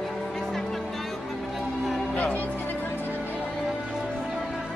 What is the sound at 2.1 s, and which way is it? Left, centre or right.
Music, left.